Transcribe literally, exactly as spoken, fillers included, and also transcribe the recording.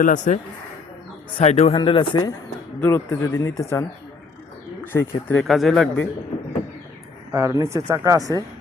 আছে, সাইডেও হ্যান্ডেল আছে। দূরত্বে যদি নিতে চান সেই ক্ষেত্রে কাজে লাগবে। আর নিচে চাকা আছে।